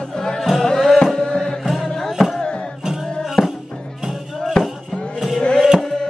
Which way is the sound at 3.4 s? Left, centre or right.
Left.